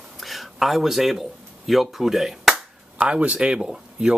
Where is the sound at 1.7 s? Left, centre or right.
Centre.